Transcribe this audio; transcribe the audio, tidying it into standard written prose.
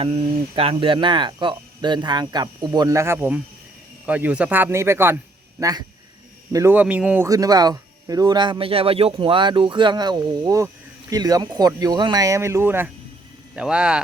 กลางเดือนหน้าก็เดินทางกลับอุบลแล้วครับผม ก็อยู่สภาพนี้ไปก่อนนะ ไม่รู้ว่ามีงูขึ้นหรือเปล่า ไม่รู้นะ ไม่ใช่ว่ายกหัวดูเครื่องโอ้โหพี่เหลือมขดอยู่ข้างในไม่รู้นะ แต่ว่า